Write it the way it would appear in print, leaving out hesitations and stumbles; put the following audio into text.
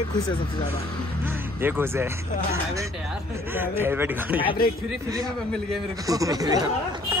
खुश है सबसे ज्यादा। ये खुश है। फेवरेट है यार। फेवरेट गाड़ी। फेवरेट फ्री में मिल गया मेरे को।